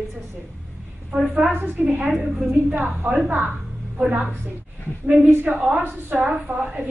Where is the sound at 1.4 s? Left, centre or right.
Right.